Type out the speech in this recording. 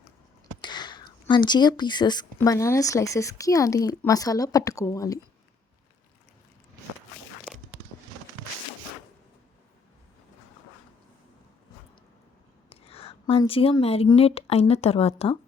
మంచిగా pieces banana స్లైసెస్కి అది మసాలా పట్టుకోవాలి. మంచిగా మ్యారినేట్ అయిన తర్వాత.